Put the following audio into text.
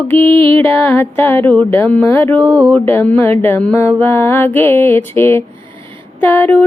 જોગીડા, તારું ડમરું ડમ ડમ વાગે છે. તારું.